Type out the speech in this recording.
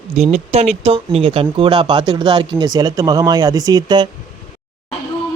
நித்த நித்தம் நீங்கள் கண்கூடாக பார்த்துக்கிட்டு தான் இருக்கீங்க சேலத்து மகமாய் அதிசயத்தை.